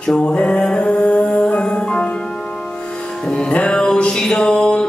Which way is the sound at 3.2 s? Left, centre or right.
Centre.